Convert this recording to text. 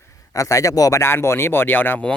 อาศัยจากบ่อบาดาลบ่อนี้บ่อเดียวนะผม